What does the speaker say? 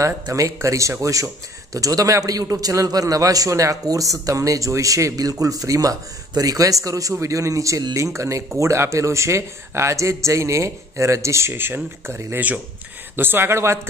તમે કરી શકો છો. તો જો તમે આપણી યુટ્યુબ ચેનલ પર નવા છો અને આ કોર્સ તમને જોઈશે બિલકુલ ફ્રીમાં, તો રિક્વેસ્ટ કરું છું, વિડીયોની નીચે લિંક અને કોડ આપેલો છે, આજે જ જઈને રજિસ્ટ્રેશન કરી લેજો. દોસ્તો, આગળ વાત.